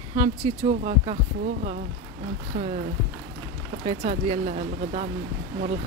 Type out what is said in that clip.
Un petit tour Carrefour entre وقيته ديال الغدا مور.